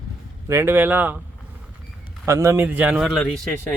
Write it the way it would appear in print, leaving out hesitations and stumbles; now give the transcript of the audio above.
2019 జనవరిలో రిజిస్ట్రేషన్.